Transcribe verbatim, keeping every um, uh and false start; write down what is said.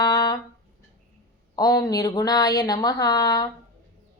ॐ निर्गुणाय नमः.